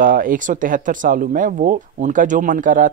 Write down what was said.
173 सालों में वो उनका जो मन कर रहा था।